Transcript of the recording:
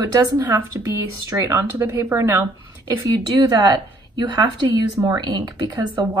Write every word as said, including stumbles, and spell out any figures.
It doesn't have to be straight onto the paper. Now, if you do that, you have to use more ink because the water